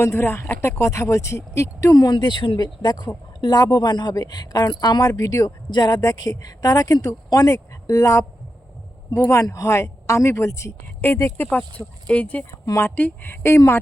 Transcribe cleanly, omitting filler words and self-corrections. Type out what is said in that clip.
বন্ধুরা, একটা কথা বলছি, একটু মন দিয়ে শুনবে, দেখো লাভবান হবে। কারণ আমার ভিডিও যারা দেখে তারা কিন্তু অনেক লাভবান হয়। আমি বলছি, এই দেখতে পাচ্ছ এই যে মাটি, এই মাটি।